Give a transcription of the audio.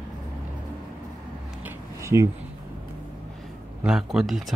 Sì, l'acqua di.